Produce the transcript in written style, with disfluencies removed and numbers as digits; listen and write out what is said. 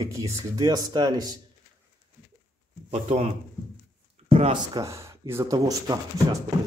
Какие следы остались. Потом краска из-за того, что... Сейчас покажу.